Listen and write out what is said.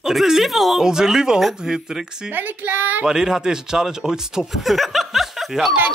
Onze lieve hond. Onze lieve hond heet Trixie. Ben ik klaar? Wanneer gaat deze challenge ooit stoppen? Ja. Ik ben